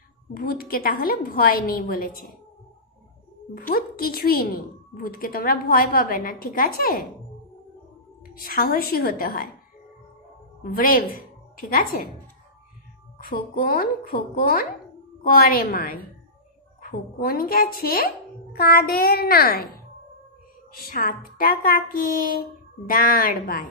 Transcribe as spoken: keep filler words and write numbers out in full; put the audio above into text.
ভূতকে তাহলে ভয় নেই বলেছে। ভূত কিছুই নেই, ভূতকে তোমরা ভয় পাবে না, ঠিক আছে? সাহসী হতে হয়, ব্রেভ, ঠিক আছে? খোকন খোকন করে মায়, খোকন গেছে কাদের নাই, সাতটা কাকে দাঁড় বায়।